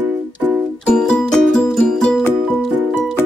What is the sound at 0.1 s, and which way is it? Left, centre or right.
Music, right.